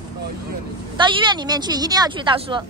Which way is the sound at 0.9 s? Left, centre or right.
Centre.